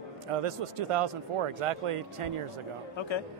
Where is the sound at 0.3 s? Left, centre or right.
Right.